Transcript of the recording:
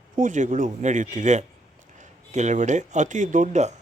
ಪೂಜೆಗಳು ನಡೆಯುತ್ತಿದೆ. ಕೆಲವೆಡೆ ಅತಿ ದೊಡ್ಡ.